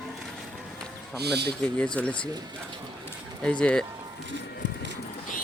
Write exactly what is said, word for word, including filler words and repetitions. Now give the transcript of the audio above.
সামনের দিকে এগিয়ে চলেছি। এই যে।